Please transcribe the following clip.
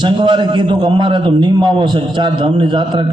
સંઘવારે કીધું કે અમારે તો નિયમ આવો છે, ચાર ધામની જાત્રા.